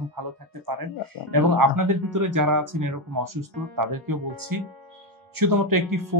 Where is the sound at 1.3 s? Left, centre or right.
Right.